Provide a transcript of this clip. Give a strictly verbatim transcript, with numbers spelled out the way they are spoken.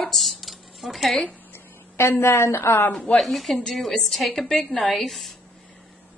Okay, and then um, what you can do is take a big knife.